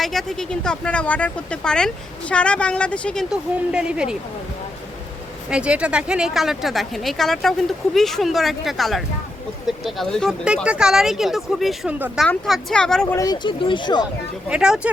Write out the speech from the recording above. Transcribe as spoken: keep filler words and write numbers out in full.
জায়গা থেকে কিন্তু আপনারা অর্ডার করতে পারেন। সারা বাংলাদেশে কিন্তু হোম ডেলিভারি। এই যে এটা দেখেন, এই কালারটা দেখেন, এই কালারটাও কিন্তু খুবই সুন্দর একটা কালার। প্রত্যেকটা কালারই। প্রত্যেকটা কালারই কিন্তু খুবই সুন্দর। দাম থাকছে, আবারও বলে দিচ্ছি, দুইশো। এটা হচ্ছে।